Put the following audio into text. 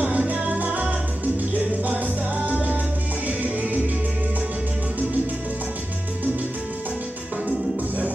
Mañana, ¿quién va a estar aquí?